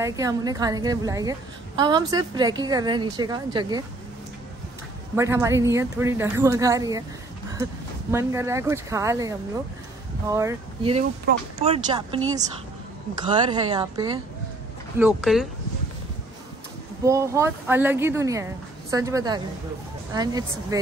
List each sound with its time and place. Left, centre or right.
0.0 s speech: centre
5.1 s speech: centre
8.1 s speech: centre
10.3 s speech: centre
17.0 s speech: centre